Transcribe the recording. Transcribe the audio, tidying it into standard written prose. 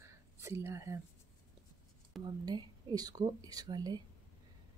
सिला है। अब हमने इसको इस वाले।